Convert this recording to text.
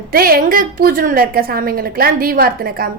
எங்கள் பூஜை ரூமில் இருக்க சாமிங்களுக்கெல்லாம் தீபார்த்தனை.